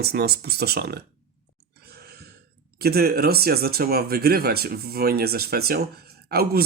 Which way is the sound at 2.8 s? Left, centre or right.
Right.